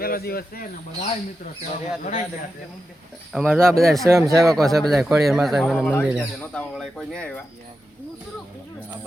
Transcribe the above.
અમારે આ બધા સ્વયંસેવકો છે બધા ખોડિયાર માતાજીના મંદિરે. કોઈ નહીં આવ્યા.